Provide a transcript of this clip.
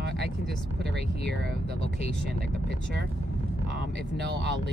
I can just put it right here of the location, like the picture. If no, I'll link.